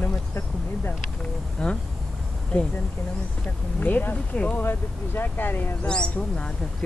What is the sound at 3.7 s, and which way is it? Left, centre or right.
Speech, left.